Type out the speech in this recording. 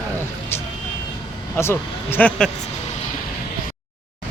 असो.